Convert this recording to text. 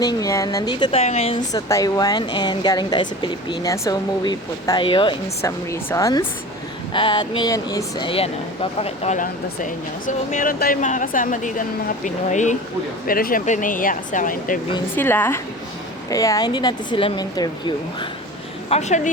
Yan, nandito tayo ngayon sa Taiwan and galing tayo sa Pilipinas. So, umuwi po tayo in some reasons. At ngayon is, ayan, oh, papakita ko lang ito sa inyo. So, meron tayong mga kasama dito ng mga Pinoy. Pero syempre, nahihiya kasi ako interviewin sila. Kaya, hindi natin sila ma-interview. Actually,